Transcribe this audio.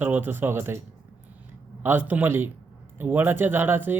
सर्वांचं स्वागत आहे. आज तुम्हाला वडाच्या झाडाचे.